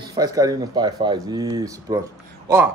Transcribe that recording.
Faz carinho no pai, faz isso, pronto. Ó.